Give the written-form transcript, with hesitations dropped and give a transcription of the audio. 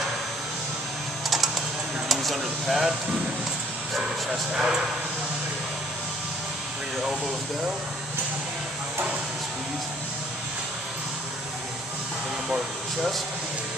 Keep your knees under the pad. Stick your chest out. Bring your elbows down. Squeeze. Bring the bar to your chest.